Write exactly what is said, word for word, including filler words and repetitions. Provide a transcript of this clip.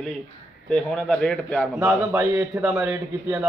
لئی تے ہن ایہدا ریٹ پیار محبت؟ ناظم بھائی، ایتھے دا میں ریٹ کیتی جاندا۔